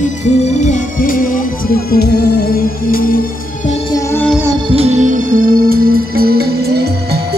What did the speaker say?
Kuwatir crita iki bakal.